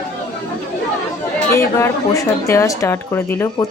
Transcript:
এইবার প্রসাদ দেওয়া স্টার্ট করে দিল।